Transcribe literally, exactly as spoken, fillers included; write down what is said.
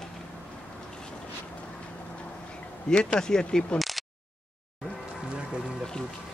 Y esta sí es tipo... Mira qué linda fruta.